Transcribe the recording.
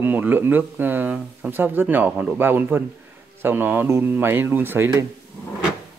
Một lượng nước xăm sắp rất nhỏ, khoảng độ 3-4 phân, sau nó đun máy đun sấy lên.